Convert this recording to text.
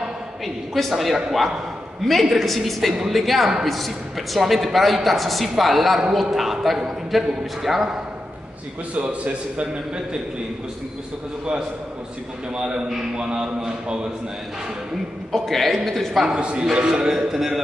Quindi in questa maniera qua, mentre che si distendono le gambe, solamente per aiutarsi si fa la ruotata, che in gergo come si chiama? Sì, questo se si ferma in petto è il clean, in questo caso qua si può chiamare un one arm power snatch. Ok, mentre si fa Comunque sì, tenere la